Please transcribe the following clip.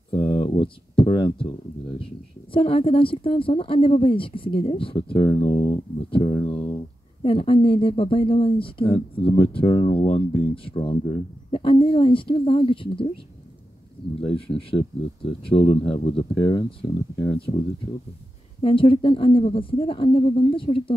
What's parental relationship? Sonra arkadaşlıktan sonra anne baba ilişkisi gelir. Fraternal, maternal, Yani anne ile baba ile olan ilişki. And the maternal one being stronger. Ve anne ile olan ilişkimiz daha güçlüdür. Relationship that the children have with the parents and the parents with the children. Yani çocukların anne babasıyla ve anne babanın da çocukla.